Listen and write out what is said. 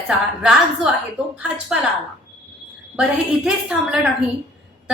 त्याचा राग जो आहे तो भाजपाला आला. बरं, हे इथेच थांबलं नाही.